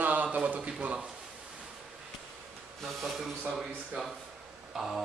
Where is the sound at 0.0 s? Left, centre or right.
Right.